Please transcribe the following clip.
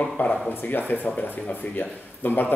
Para conseguir hacer esa operación anfibia. Don Balta.